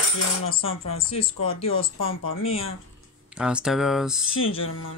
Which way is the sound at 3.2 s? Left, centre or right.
Centre.